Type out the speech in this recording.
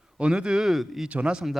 어느덧 이 전화 상담.